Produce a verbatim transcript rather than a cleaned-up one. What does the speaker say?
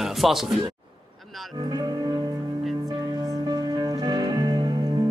Uh, fossil fuel. I'm not dead serious.